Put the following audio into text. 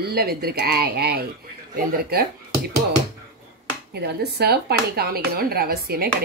நல்லா வெந்திருக்கு. ஆய் ஆய் வெந்திருக்கு. இப்போ இதை வந்து சர்வ் பண்ணி காமிக்கணுன்ற அவசியமே கிடையாது.